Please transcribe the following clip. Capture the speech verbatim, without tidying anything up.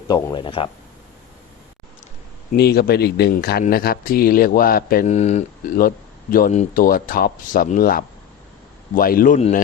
ตรงเลยนะครับ นี่ก็เป็นอีกหนึ่งคันนะครับที่เรียกว่าเป็น รถยนต์ตัวท็อปสำหรับ วัยรุ่นนะ